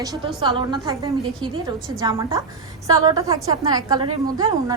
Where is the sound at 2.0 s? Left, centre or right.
Centre.